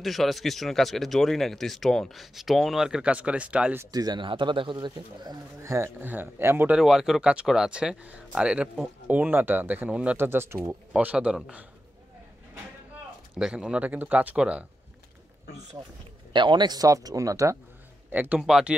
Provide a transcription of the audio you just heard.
সরাসরি স্টোনের কাজ, এটা জরি না কিন্তু স্টোন ওয়ার্কের কাজ করে, স্টাইলিশ ডিজাইনের। হাতাটা দেখো তো দেখে, হ্যাঁ হ্যাঁ, এমব্রয়ডারি ওয়ার্কেরও কাজ করা আছে। আর এটা ওড়নাটা দেখেন, ওড়নাটা জাস্ট অসাধারণ। দেখেন ওড়নাটা কিন্তু কাজ করা, অনেক সফট ওড়নাটা, একদম পার্টি।